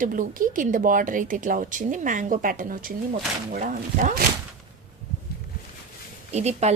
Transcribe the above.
బ్లూకి కింద బార్డర్ అయితే ఇట్లా వచ్చింది, మ్యాంగో ప్యాటర్న్ వచ్చింది మొత్తం కూడా అంతా. ఇది.